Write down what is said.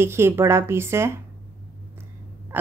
देखिए बड़ा पीस है।